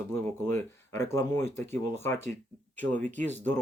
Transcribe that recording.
Особливо коли рекламують такі волохаті чоловіки здорові.